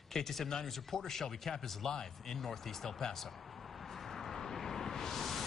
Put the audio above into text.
KTSM 9 News reporter Shelby Capp is live in Northeast El Paso.